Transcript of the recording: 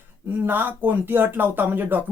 ना कोणती अट लावता, म्हणजे डॉक्युमेंट.